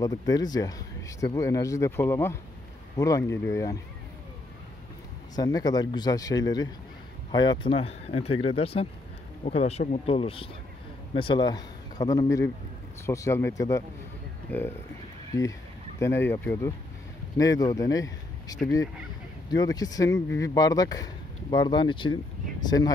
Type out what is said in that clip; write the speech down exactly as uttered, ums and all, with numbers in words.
Deriz ya. İşte bu enerji depolama buradan geliyor yani. Sen ne kadar güzel şeyleri hayatına entegre edersen o kadar çok mutlu olursun. Mesela kadının biri sosyal medyada e, bir deney yapıyordu. Neydi o deney? İşte bir diyordu ki senin bir bardak bardağın için senin